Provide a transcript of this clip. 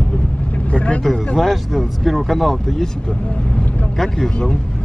Как это, знаешь, с Первого канала-то есть это? Как ее зовут?